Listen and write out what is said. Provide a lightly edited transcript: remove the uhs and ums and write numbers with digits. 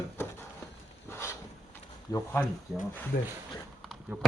요 관 있죠. 네. 요.